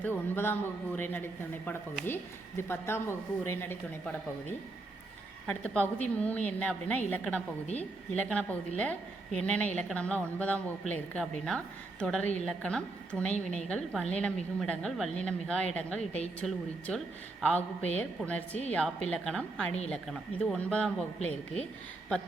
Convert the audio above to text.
9ஆம் வகுப்பு உரைநடை துணைப்பாட பகுதி. இது 10ஆம் வகுப்பு உரைநடை துணைப்பாட பகுதி. அடுத்த பகுதி 3 என்ன அப்படின்னா இலக்கண பகுதி. இலக்கண பகுதியில் என்னென்ன இலக்கணம்லாம் 9ஆம் வகுப்பில் இருக்குது அப்படின்னா தொடர் இலக்கணம், துணை வினைகள், வல்லினம் மிகுமிடங்கள், வல்லினம் மிகா இடங்கள், இடைச்சொல், உரிச்சொல், ஆகுபெயர், புணர்ச்சி, யாப்பிலக்கணம், அணி இலக்கணம். இது 9ஆம் வகுப்பில் இருக்குது.